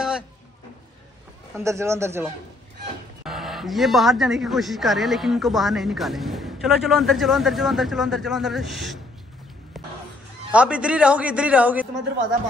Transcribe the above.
अंदर चलो, अंदर चलो। ये बाहर जाने की कोशिश कर रहे हैं लेकिन इनको बाहर नहीं निकालेंगे। चलो चलो अंदर चलो, अंदर चलो, अंदर चलो, अंदर चलो, अंदर। आप इधर ही रहोगे, इधर ही रहोगे। तुम्हारा दरवाजा।